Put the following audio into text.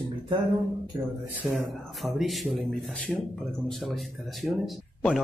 Invitaron, quiero agradecer a Fabricio la invitación para conocer las instalaciones. Bueno,